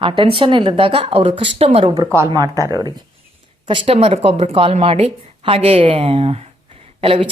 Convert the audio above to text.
ಆ ಟೆನ್ಷನಲ್ಲಿದ್ದಾಗ ಅವರು ಕಸ್ಟಮರ್ ಒಬ್ಬರು ಕಾಲ್ ಮಾಡ್ತಾರೆ ಅವರಿಗೆ. ಕಸ್ಟಮರ್ಗೊಬ್ರು ಕಾಲ್ ಮಾಡಿ ಹಾಗೆ ಎಲ್ಲ.